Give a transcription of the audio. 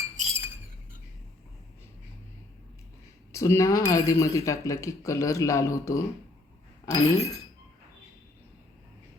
चुना हळदीमध्ये टाकलं की कलर लाल होतो आणि.